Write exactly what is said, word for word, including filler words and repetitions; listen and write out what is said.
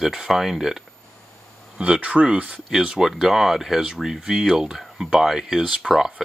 That find it. The truth is what God has revealed by His prophets.